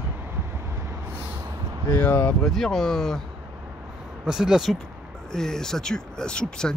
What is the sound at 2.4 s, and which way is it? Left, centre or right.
Speech, centre.